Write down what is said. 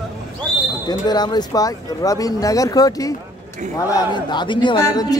अत्यन्तै राम्रो spike Robin Nagarkoti, उहाँलाई हामी धादिङ्गे भनेर।